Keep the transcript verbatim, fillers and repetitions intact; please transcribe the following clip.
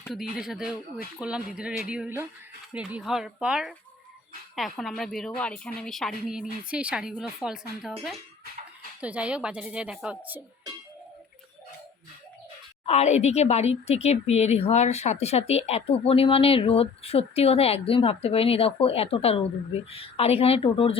একটু দিদিদের সাথে ওয়েট করলাম, দিদিরা রেডি হইলো। রেডি হওয়ার পর এখন আমরা বেরোবো। আর এখানে আমি শাড়ি নিয়ে নিয়েছি, এই শাড়িগুলো ফলস আনতে হবে। তো যাই হোক, বাজারে যেয়ে দেখা হচ্ছে। আর এদিকে বাড়ির থেকে বের হওয়ার সাথে সাথে এত পরিমাণে রোদ, সত্যি কথা একদমই ভাবতে পারিনি দেখো এতটা রোদ উঠবে। আর এখানে টোটোর।